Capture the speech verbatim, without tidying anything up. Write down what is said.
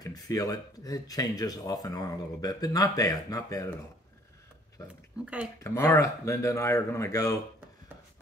Can feel it. It changes off and on a little bit, but not bad, not bad at all. So Okay. Tomorrow, Linda and I are gonna go.